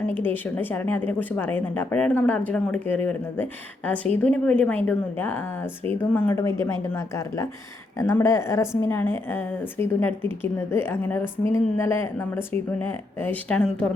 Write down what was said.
ശരണ്യക്ക് ദേഷ്യമുണ്ട്. ശരണ്യ അതിനെക്കുറിച്ച് പറയുന്നുണ്ട്. അപ്പോഴാണ് നമ്മുടെ അർജുൻ അങ്ങോട്ട് കയറി വരുന്നത്. ശ്രീതുവിനിപ്പോൾ വലിയ മൈൻഡൊന്നുമില്ല. ശ്രീതുവും അങ്ങോട്ട് വലിയ മൈൻഡൊന്നും ആക്കാറില്ല. നമ്മുടെ റസ്മിനാണ് ശ്രീതുവിന്റെ അടുത്തിരിക്കുന്നത്. അങ്ങനെ റസ്മിൻ ഇന്നലെ നമ്മുടെ ശ്രീതുവിനെ ഇഷ്ടമാണെന്ന് തുറന്ന്.